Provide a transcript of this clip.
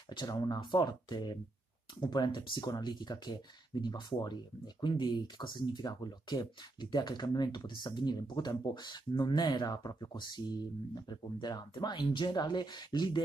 C'era una forte componente psicoanalitica che veniva fuori, e quindi che cosa significa quello? Che l'idea che il cambiamento potesse avvenire in poco tempo non era proprio così preponderante, ma in generale l'idea